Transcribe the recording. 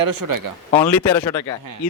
1300 টাকা। অনলি 1300 টাকা। হ্যাঁ।